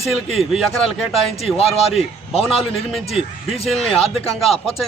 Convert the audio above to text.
బీసీలకి 1000 ఎకరాలు కేటాయించి వారి వారి భవనాలు నిర్మించి బీసీలని ఆర్థికంగా.